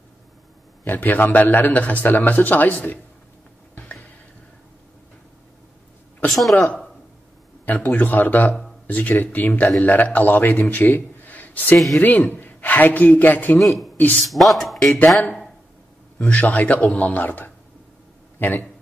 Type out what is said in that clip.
Yəni peyğəmbərlərin də xəstələnməsi caizdir. Və sonra, yəni bu yuxarıda zikr etdiyim dəlillərə əlavə edim ki, sehrin həqiqətini isbat edən müşahidə olunanlardır. Yəni